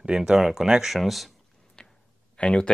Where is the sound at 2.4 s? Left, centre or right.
Centre.